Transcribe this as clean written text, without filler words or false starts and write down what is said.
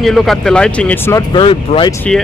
You look at the lighting, it's not very bright here.